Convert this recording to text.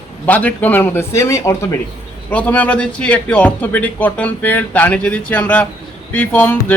Budget কমের মধ্যে semi orthopaedic. প্রথমে আমরা দিচ্ছি একটি orthopaedic cotton felt, তার নিচে দিচ্ছি আমরা পিফর্ম।